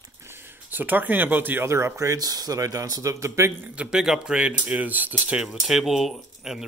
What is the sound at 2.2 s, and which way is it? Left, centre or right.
Speech, right.